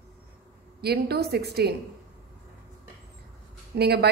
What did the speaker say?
into 16. நீங்கள்.